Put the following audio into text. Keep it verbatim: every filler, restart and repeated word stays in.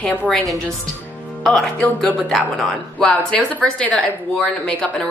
Pampering and just, oh, I feel good with that one on. Wow, today was the first day that I've worn makeup in a